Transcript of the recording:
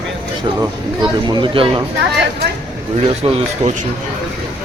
చలో, ఇంకొద్ది ముందుకెళ్దాం. వీడియోస్లో చూసుకోవచ్చు.